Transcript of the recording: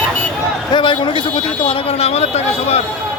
এ ভাই, কোনো কিছু ক্ষতি করতে মানা করে না, আমাদের টাকা সবার।